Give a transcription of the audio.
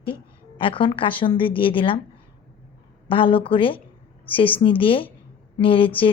এখন কাসুন্দি দিয়ে দিলাম। ভালো করে ছেঁচনি দিয়ে নেড়ে।